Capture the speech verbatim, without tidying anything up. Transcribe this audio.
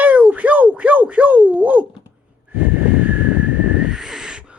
휴, 휴, 휴.